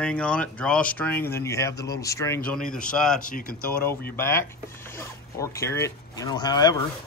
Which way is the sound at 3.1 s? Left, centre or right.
Left.